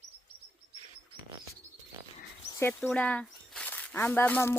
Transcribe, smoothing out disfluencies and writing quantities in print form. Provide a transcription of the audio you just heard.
સેતુડા આંબામાં.